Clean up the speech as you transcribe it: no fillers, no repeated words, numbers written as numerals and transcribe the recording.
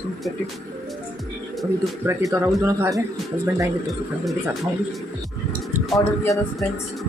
अभी तो प्रकृत और राहुल दोनों खा रहे हैं, हस्बैंड आएंगे तो हस्बैंड के साथ खाऊंगी। ऑर्डर किया था फ्रेंड्स।